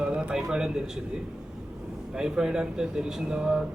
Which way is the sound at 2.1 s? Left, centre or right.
Centre.